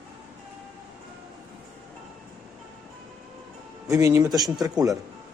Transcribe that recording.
Wymienimy też intercooler.